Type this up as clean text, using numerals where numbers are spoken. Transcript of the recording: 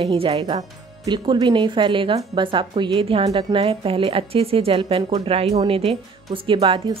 नहीं जाएगा, बिल्कुल भी नहीं फैलेगा। बस आपको ये ध्यान रखना है, पहले अच्छे से जेल पेन को ड्राई होने दें, उसके बाद ही।